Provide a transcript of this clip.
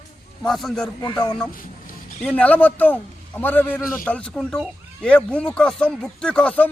మాసం జరుపుకుంటూ ఉన్నాం. ఈ నెల మొత్తం అమరవీరులను తలుచుకుంటూ ఏ భూమి కోసం, భుక్తి కోసం.